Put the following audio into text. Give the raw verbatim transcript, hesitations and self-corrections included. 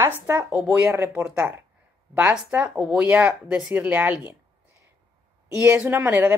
Basta o voy a reportar. Basta o voy a decirle a alguien. Y es una manera de